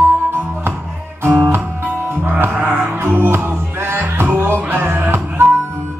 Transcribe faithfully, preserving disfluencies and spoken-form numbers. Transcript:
I'm your backdoor man.